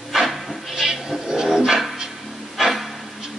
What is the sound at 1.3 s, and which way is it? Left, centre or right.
Dog, right.